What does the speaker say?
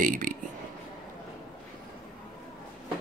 Baby.